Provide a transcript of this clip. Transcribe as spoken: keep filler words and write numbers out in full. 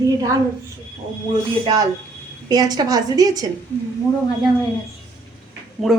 দিয়ে ডাল হচ্ছে। ও, মুড়ো দিয়ে ডাল। পেঁয়াজটা ভাজতে দিয়েছেন? মুড়ো ভাজা হয়ে গেছে। মুড়ো।